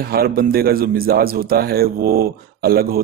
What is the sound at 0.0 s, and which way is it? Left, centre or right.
A man's voice, right.